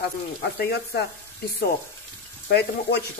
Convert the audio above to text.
остается песок. Поэтому очень